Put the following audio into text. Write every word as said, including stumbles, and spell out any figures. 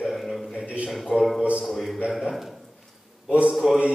An organization called Bosco Uganda. Bosco.